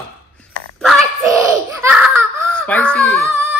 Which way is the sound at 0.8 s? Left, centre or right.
Centre.